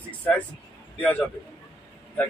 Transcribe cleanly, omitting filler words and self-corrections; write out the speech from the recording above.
6 size দেওয়া যাবে।